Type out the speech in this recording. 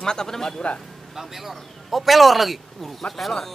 Mat apa namanya? Madura. Bang Pelor. Oh, Pelor lagi. Mat Pelor.